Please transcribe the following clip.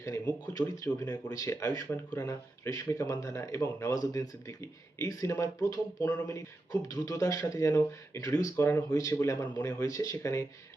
এখানে মুখ্য চরিত্রে অভিনয় করেছে আয়ুষ্মান খুরানা, রশ্মিকা মান্দানা এবং নওয়াজুদ্দিন সিদ্দিকী। এই সিনেমার প্রথম 15 মিনিট খুব দ্রুততার সাথে যেন ইন্ট্রোডিউস করানো হয়েছে বলে আমার মনে হয়েছে। সেখানে।